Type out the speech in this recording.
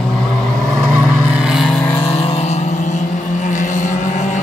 (no speech)